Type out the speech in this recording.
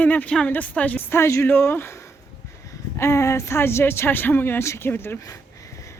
Zeynep Kamil'de staj vlogu sadece çarşamba günü çekebilirim.